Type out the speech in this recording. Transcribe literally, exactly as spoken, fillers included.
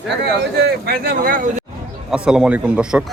আসসালামু আলাইকুম দর্শক।